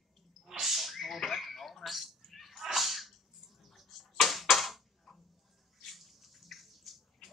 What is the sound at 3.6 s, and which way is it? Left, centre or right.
Arrow, centre.